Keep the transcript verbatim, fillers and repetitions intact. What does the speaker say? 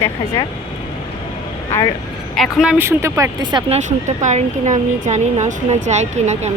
দেখা যাক। আর এখন আমি শুনতে পারতেছি, আপনারা শুনতে পারেন কিনা আমি জানি না, শোনা যায় কিনা। কেমন।